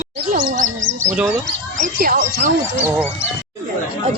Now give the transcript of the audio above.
એટલે હું હું જોઉં તો. અહીંથી જાઉં છું. ઓહો.